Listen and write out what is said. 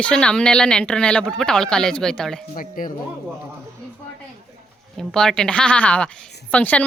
ನಮ್ಮನ್ನೆಲ್ಲ ನೆಂಟ್ರನ್ನೆಲ್ಲ ಬಿಟ್ಬಿಟ್ಟು ಅವಳು ಕಾಲೇಜ್ಗೆ ಹೋಯ್ತಾವಳೆ. ಬಟ್ಟೆ. ಇಂಪಾರ್ಟೆಂಟ್. ಹಾ ಹಾ ಹಾ, ಫಂಕ್ಷನ್.